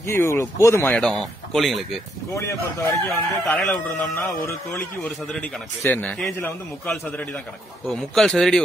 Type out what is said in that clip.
இவ்வளவு போதுமா இடம் கோழிங்களுக்கு? கோழியை பொறுத்த வரைக்கும் வந்து தரையில விட்டுருந்தோம்னா ஒரு கோழிக்கு ஒரு சதுரடி கணக்கு. சரிண்ணே. கேஜில வந்து முக்கால் சதுரடி தான் கணக்கு. ஓ, முக்கால் சதுரடி.